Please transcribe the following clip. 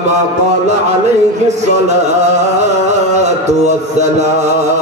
قال عليه الصلاة والسلام.